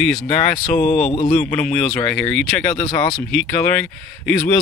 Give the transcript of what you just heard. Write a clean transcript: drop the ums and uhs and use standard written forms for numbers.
These nice old aluminum wheels right here. You check out this awesome heat coloring. These wheels